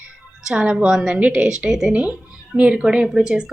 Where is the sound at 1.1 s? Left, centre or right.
Centre.